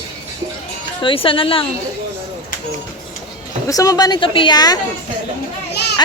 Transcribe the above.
So, isa na lang. Gusto mo ba nito, Pia?